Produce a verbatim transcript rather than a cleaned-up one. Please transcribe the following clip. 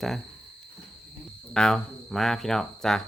จ้า เอามาพี่น้องจ้า